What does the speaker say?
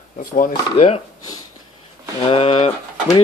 That one is there. We need